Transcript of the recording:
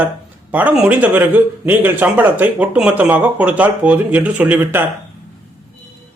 படம் முடிந்த பிறகு நீங்கள் சம்பளத்தை ஒட்டுமொத்தமாக கொடுத்தால் போதும் என்று சொல்லிவிட்டார்.